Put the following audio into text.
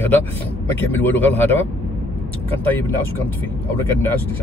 هذا ما كيعمل والو غير الهضرة. كنطيب النعاس وكنطفي اولا كنعس.